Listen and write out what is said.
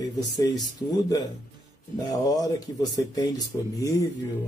Você estuda na hora que você tem disponível.